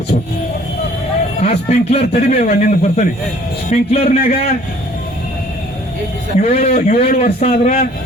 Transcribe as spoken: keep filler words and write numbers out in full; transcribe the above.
ಆ ಸ್ಪ್ರಿಂಕ್ಲರ್ ತಡಿಬೇವ ನಿಂದ ಬರ್ತಾನೆ. ಸ್ಪ್ರಿಂಕ್ಲರ್ನ್ಯಾಗ ಏಳು ಏಳು ವರ್ಷ ಆದ್ರ.